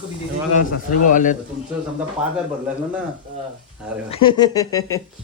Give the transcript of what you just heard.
बघा, सासरे भाऊ आलेत. तुमचं समजा 5000 भरलं ना. अरे.